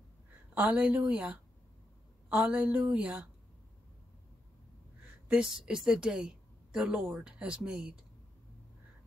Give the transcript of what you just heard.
Alleluia, Alleluia. This is the day the Lord has made.